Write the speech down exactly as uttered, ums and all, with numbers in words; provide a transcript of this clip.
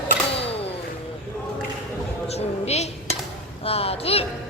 둘. 준비. 하나, 둘.